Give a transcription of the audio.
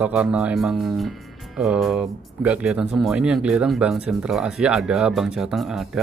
Karena emang nggak kelihatan semua. Ini yang kelihatan Bank Central Asia ada, Bank Jateng ada.